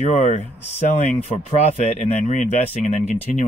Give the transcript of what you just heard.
You're selling for profit and then reinvesting and then continuing.